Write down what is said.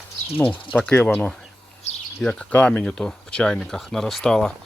Ну, таке воно, як камінь, то в чайниках наростало.